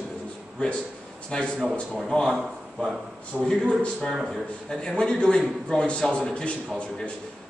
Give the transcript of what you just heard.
Business, risk. It's nice to know what's going on, but so we do an experiment here, and when you're doing growing cells in a tissue culture dish,